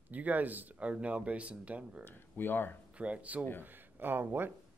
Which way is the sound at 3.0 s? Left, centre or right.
Centre.